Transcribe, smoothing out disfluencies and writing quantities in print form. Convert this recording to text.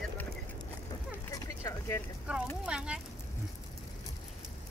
Take picture again. Krong mang ai.